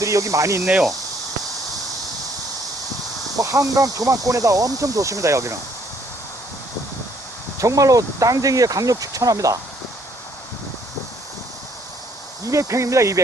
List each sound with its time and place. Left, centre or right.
0.0 s speech: right
0.6 s speech: centre
3.3 s speech: right
7.6 s speech: right
12.5 s speech: right